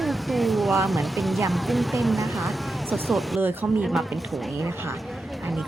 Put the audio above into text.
ตัวเหมือนเป็นยำกุ้งเต้นนะคะ สดๆเลยเขามีมาเป็นถุงนี้นะคะ อันนี้